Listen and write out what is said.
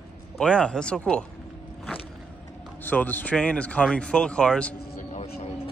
Oh yeah, that's so cool. So this train is coming full of cars. This is like our shuttle.